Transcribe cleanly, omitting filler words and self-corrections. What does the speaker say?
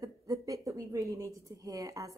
The bit that we really needed to hear as